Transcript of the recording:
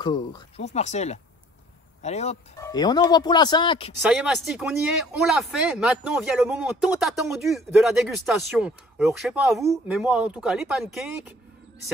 Corps. Chauffe Marcel. Allez hop. Et on envoie pour la 5. Ça y est Mastic, on y est, on l'a fait. Maintenant vient le moment tant attendu de la dégustation. Alors je sais pas à vous, mais moi en tout cas les pancakes, c'est